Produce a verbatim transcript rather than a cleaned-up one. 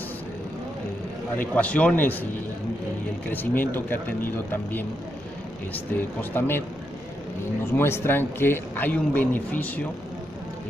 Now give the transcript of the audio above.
Eh, adecuaciones y, y el crecimiento que ha tenido también este Costamed, nos muestran que hay un beneficio.